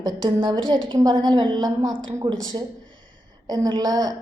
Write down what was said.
പറ്റുന്നവർ ശരിക്കും പറഞ്ഞാൽ വെള്ളം മാത്രം കുടിച്ച് എന്നുള്ള.